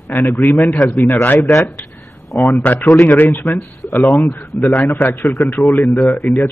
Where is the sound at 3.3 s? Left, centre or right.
Left.